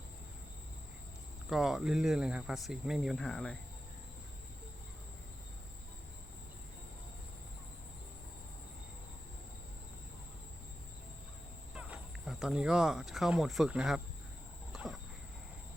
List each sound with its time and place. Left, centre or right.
1.5 s speech: centre
11.7 s speech: centre
14.7 s a sound: centre